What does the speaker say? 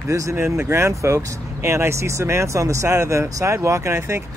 Visiting the grand folks, and I see some ants on the side of the sidewalk, and I think,